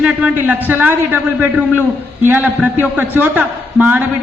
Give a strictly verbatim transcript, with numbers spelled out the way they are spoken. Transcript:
లక్షలాది డబుల్ బెడ్రూమ్లు ఇవాళ ప్రతి ఒక్క చోట మా ఆడబిడ్డ.